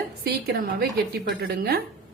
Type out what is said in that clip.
சீக்கிரமாவே கெட்டிப்பட்டுடுங்க.